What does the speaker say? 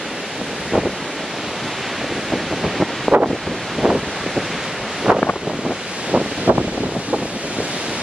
(no speech)